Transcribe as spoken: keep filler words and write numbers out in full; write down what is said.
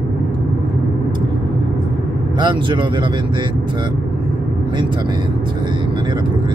L'angelo della vendetta, lentamente, in maniera progressiva,